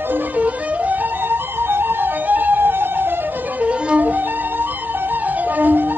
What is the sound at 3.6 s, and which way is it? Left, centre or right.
Music, right.